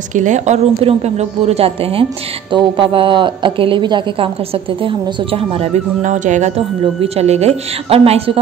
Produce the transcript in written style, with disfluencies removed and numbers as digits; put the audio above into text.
मुश्किल है और रूम पे हम लोग बोर हो जाते हैं, तो पापा अकेले भी जाके काम कर सकते थे। हमने सोचा हमारा भी घूमना हो जाएगा, तो हम लोग भी चले गए। और मैसूर का।